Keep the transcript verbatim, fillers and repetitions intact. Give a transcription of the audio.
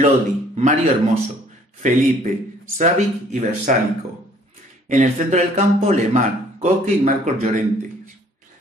Lodi, Mario Hermoso, Felipe, Savic y Vrsaljko. En el centro del campo, Lemar, Koke y Marcos Llorente.